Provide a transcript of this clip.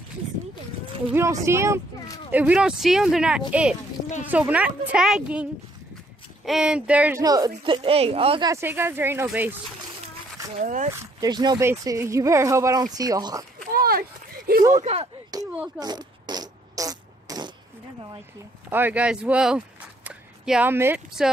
He's sleeping. If we don't see them, they're not it. So we're not tagging. And there's no, hey, all I gotta say, guys, there ain't no base. What? There's no base. You better hope I don't see y'all. Oh, he woke up. He woke up. He doesn't like you. All right, guys. Well, yeah, I'm it. So.